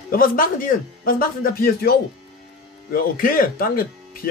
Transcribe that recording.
Ja, was machen die denn? Was macht denn der PSTO? Ja, okay, danke.